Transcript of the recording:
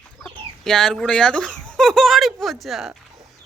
யார் கூடயாவது ஓடி போச்சா?